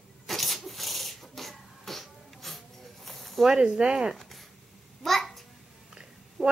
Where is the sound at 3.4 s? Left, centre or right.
Centre.